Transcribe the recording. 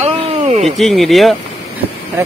Cicing di dieu.